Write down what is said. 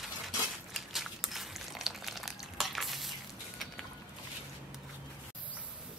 (no speech)